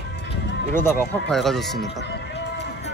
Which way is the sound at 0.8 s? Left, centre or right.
Centre.